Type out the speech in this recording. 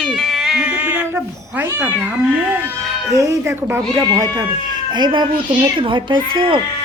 আমাদের বিড়ালরা ভয় পাবে আম্মু। এই দেখো বাবুরা ভয় পাবে। এই বাবু, তোমরা কি ভয় পাইছো?